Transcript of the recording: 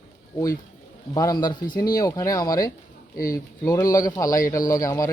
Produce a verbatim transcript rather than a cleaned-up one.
ওই বারান্দার পিছে নিয়ে ওখানে আমারে এই ফ্লোরের লগে ফালাই, এটার লগে আমার।